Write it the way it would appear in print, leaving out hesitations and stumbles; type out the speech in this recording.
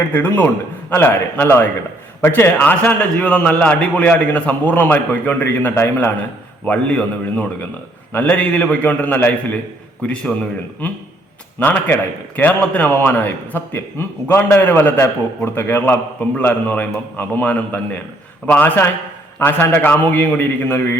എടുത്ത് ഇടുന്നുണ്ട്. നല്ല കാര്യം, നല്ലതായിക്കോട്ടെ. പക്ഷേ ആശാന്റെ ജീവിതം നല്ല അടിപൊളിയായിട്ട് ഇങ്ങനെ സമ്പൂർണ്ണമായി പോയിക്കൊണ്ടിരിക്കുന്ന ടൈമിലാണ് വള്ളി വന്ന് വിഴുന്നു കൊടുക്കുന്നത്. നല്ല രീതിയിൽ പോയിക്കൊണ്ടിരുന്ന ലൈഫിൽ കുരിശ് വന്ന് വീഴുന്നു. നാണക്കേടായിപ്പോയി, കേരളത്തിന് അപമാനമായിപ്പോയി സത്യം. ഉഗാണ്ട വരെ വല തേപ്പ് കൊടുത്ത കേരള പെമ്പിള്ളാരെന്ന് പറയുമ്പം അപമാനം തന്നെയാണ്. അപ്പൊ ആശാന്റെ കാമുകിയും കൂടി ഇരിക്കുന്ന ഒരു